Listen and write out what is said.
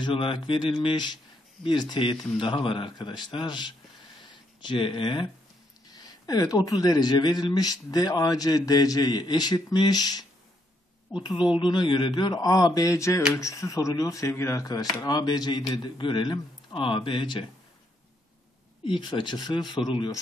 Olarak verilmiş. Bir teğetim daha var arkadaşlar. CE. Evet, 30 derece verilmiş. DAC DC'ye eşitmiş. 30 olduğuna göre diyor ABC ölçüsü soruluyor sevgili arkadaşlar. ABC'yi de görelim. ABC. X açısı soruluyor.